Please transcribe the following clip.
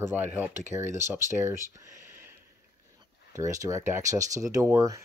Provide help to carry this upstairs. There is direct access to the door.